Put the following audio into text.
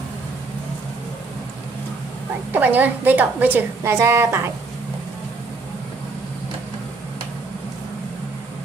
Các bạn nhớ V cộng V trừ là ra tải.